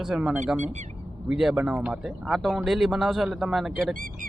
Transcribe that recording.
મને ગમી વિડીયો બનાવવા માટે. આ તો હું ડેલી બનાવશું એટલે તમે ક્યારેક.